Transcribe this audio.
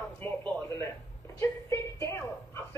More applause than that. Just sit down.